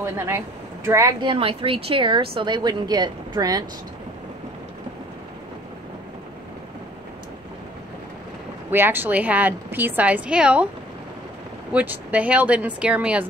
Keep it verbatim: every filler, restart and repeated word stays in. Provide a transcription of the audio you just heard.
And then I dragged in my three chairs so they wouldn't get drenched. We actually had pea-sized hail, which the hail didn't scare me as